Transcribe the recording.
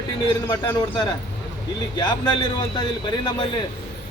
ನೀರಿನ ಮಟ್ಟ ನೋಡ್ತಾರೆ. ಇಲ್ಲಿ ಗ್ಯಾಪ್ನಲ್ಲಿರುವಂಥದ್ದು ಇಲ್ಲಿ ಬರೀ ನಮ್ಮಲ್ಲಿ.